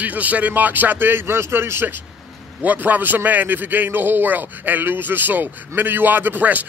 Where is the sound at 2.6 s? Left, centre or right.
Right.